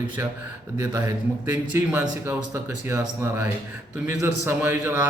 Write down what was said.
परीक्षा देत आहेत, मग त्यांचीही मानसिक अवस्था कशी असणार आहे? तुम्ही जर समायोजन.